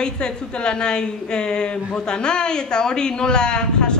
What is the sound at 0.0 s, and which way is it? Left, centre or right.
A man's voice, left.